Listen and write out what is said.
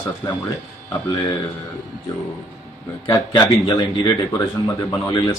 असल्यामुळे आपले जो कॅबिन, ज्याला इंटिरियर डेकोरेशनमध्ये बनवलेले.